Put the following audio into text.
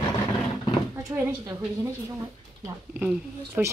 Nó chui nó chỉ tự hủy nó chỉ trong đấy. Ừ.